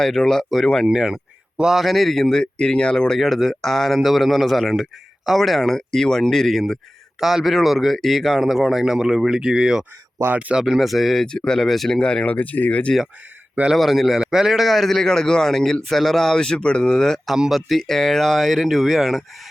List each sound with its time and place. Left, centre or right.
0.0 s a man's voice: centre
0.9 s a man's voice: centre
3.2 s a man's voice: centre
10.3 s speech: right
10.6 s a man's voice: centre
11.9 s speech: centre
13.7 s a man's voice: centre
17.2 s a man's voice: centre